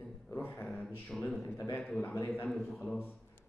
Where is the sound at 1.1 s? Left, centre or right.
Centre.